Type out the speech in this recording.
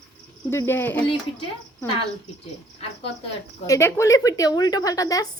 দুইটা। কুলি পিঠে, তাল পিঠে, আর কত অ্যাড করবো? এটা কুলি পিঠে, উল্টো পাল্টা দেশ।